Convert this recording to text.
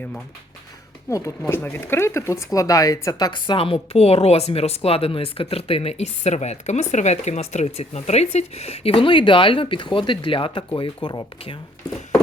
Ну, тут можна відкрити, тут складається так само по розміру складеної скатертини із серветками. Серветки у нас 30 на 30, і воно ідеально підходить для такої коробки.